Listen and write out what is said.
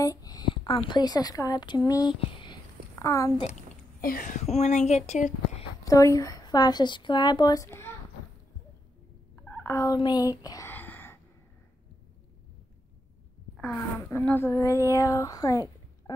Please subscribe to me. When I get to 35 subscribers, I'll make another video, like.